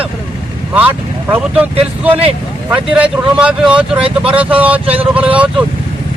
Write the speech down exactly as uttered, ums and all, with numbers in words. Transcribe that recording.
మా ప్రభుత్వం తెలుసుకొని ప్రతి రైతు రుణమాఫీ కావచ్చు, రైతు భరోసా కావచ్చు, ఐదు రూపాయలు కావచ్చు.